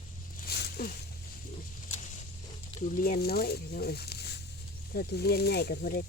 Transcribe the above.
ทุเรียนน้อยพี่น้องเอ้ย ถ้าทุเรียนใหญ่ก็พอได้